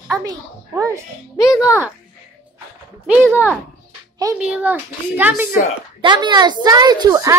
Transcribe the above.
I mean, where's Mila? Mila! Hey, Mila. That means I decided to.